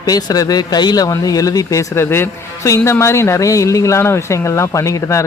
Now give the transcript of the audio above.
பேசுகிறது, கையில் வந்து எழுதி பேசுகிறது, ஸோ இந்த மாதிரி நிறைய இல்லீகலான விஷயங்கள்லாம் பண்ணிக்கிட்டு தான்.